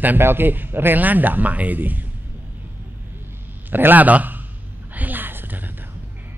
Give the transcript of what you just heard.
Tempelke, rela ndak mak ini? Rela toh? Rela, saudara tahu.